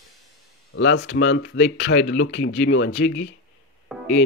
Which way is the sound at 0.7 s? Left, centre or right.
Left.